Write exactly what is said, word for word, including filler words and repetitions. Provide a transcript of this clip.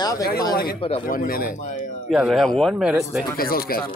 Now they finally put a one minute. Yeah, they have one minute. They, Because those guys are.